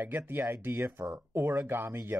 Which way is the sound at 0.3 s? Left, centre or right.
Right.